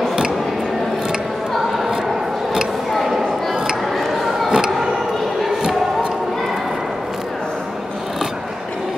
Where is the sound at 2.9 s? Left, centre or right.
Centre.